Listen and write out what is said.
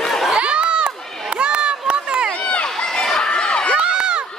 Ja! Ja, Mohammed! Ja!